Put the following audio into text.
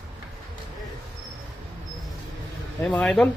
Ay mga idol.